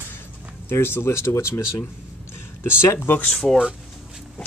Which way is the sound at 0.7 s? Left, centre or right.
Left.